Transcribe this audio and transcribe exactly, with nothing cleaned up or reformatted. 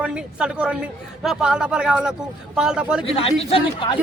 సడుకోరండి. నా పాల డబ్బాలు కావాలి నాకు, పాల డబ్బాలు. గిల్లి.